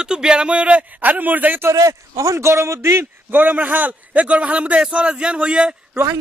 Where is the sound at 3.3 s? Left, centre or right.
Right.